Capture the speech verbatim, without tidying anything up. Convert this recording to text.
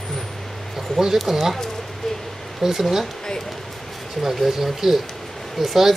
うん、あ、ここにしよっかな。ここにするね。はい。いちまいゲージに置き、でサイズ。